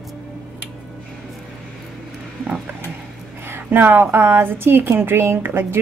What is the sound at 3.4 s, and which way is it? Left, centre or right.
A woman's voice, right.